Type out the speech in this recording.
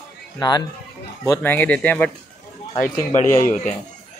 नान बहुत महंगे देते हैं but I think बढ़िया ही होते हैं।